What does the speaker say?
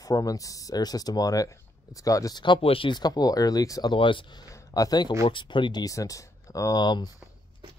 Performance air system on it. It's got just a couple issues, a couple of air leaks. Otherwise, I think it works pretty decent.